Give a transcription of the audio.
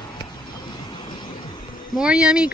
More yummy.